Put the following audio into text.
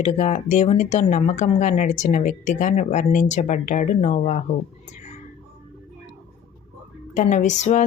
దేవునితో నమ్మకంగా నడిచిన వ్యక్తిగా వర్ణించబడ్డాడు నోవాహు. తన విశ్వాస.